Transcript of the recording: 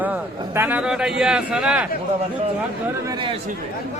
টানার ওটা ইয়ে আছে না, ধরে মেরে আসিবে।